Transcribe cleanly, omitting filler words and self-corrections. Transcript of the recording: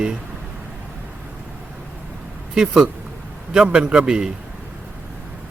ที่ฝึกย่อมเป็นกระบี่